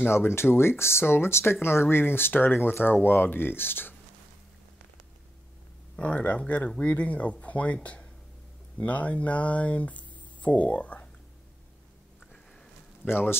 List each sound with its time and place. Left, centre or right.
0.1 s speech: left
5.9 s speech: left
13.0 s speech: left